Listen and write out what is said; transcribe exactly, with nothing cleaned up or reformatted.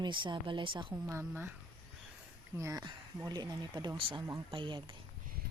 Mi sa balay sa akong mama. Nya, muli na mi padong sa amo ang payag.